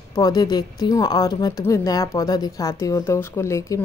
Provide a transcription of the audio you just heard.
पौधे देखती हूँ और मैं तुम्हें नया पौधा दिखाती हूँ। तो उसको लेके।